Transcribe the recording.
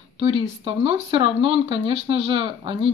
туристов. Но все равно он, конечно же, они